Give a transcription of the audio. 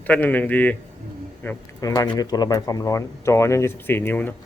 Z11D ครับข้างล่างนี่คือตัวระบายความร้อน จอเนี่ย24 นิ้วเนาะ